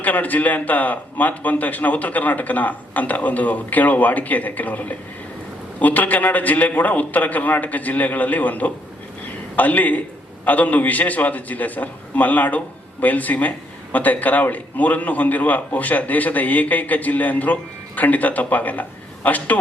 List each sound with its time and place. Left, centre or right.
0.0 s a man's voice: left